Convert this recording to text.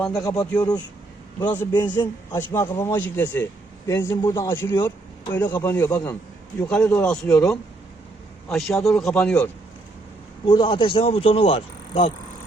Anda kapatıyoruz. Burası benzin açma kapama jiklesi. Benzin buradan açılıyor. Böyle kapanıyor. Bakın yukarı doğru asılıyorum. Aşağı doğru kapanıyor. Burada ateşleme butonu var. Bak.